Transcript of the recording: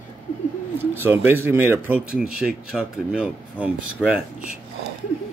So I basically made a protein shake chocolate milk from scratch.